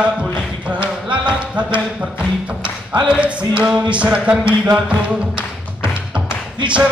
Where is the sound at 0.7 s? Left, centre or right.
Right.